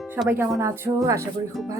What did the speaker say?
সবাই কেমন আছো? আশা করি খুব ভালো।